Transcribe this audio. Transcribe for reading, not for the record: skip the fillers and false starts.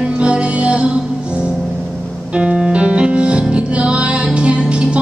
Everybody else. You know I can't keep